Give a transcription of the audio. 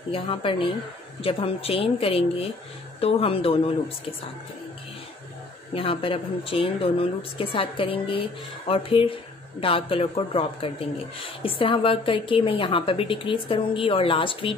यहाँ पर नहीं, जब हम चेन करेंगे तो हम दोनों लूप्स के साथ करेंगे। यहाँ पर अब हम चेन दोनों लूप्स के साथ करेंगे और फिर डार्क कलर को ड्रॉप कर देंगे। इस तरह वर्क करके मैं यहाँ पर भी डिक्रीज़ करूँगी और लास्ट।